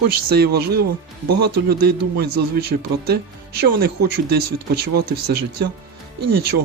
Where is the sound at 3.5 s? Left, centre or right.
Right.